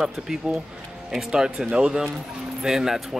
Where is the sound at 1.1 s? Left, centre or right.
Centre.